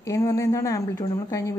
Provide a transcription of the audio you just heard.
എന്ന് പറഞ്ഞാൽ എന്താണ്? ആംപ്ലിറ്റ്യൂഡ്. നമ്മൾ കഴിഞ്ഞ